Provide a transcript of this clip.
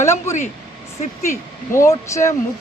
வலம்புரி சித்தி மோட்ச.